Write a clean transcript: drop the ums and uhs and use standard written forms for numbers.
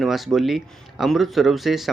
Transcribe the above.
बोलली, अमृत स्वरूप से.